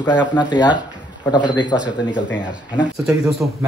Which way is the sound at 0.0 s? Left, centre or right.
Centre.